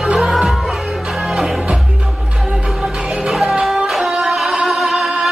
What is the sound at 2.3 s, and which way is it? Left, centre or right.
Music, centre.